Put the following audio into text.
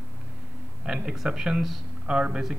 And exceptions are basically